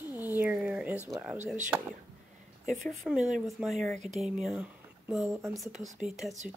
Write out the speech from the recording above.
Here is what I was going to show you. If you're familiar with My Hero Academia, well, I'm supposed to be Tetsu